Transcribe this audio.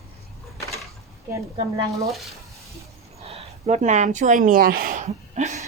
แกกำลังรดน้ำช่วยเมีย